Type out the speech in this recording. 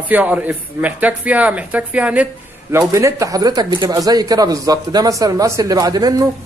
فيها RF، محتاج فيها نت. لو بنت حضرتك بتبقى زي كده بالظبط. ده مثلا المقاس اللي بعد منه.